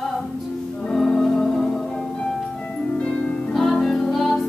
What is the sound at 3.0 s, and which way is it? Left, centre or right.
Music, centre.